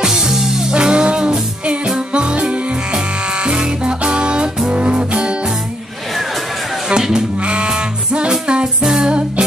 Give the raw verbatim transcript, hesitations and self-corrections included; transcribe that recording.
Oh, in the morning, fever all through the night. Sun lights up.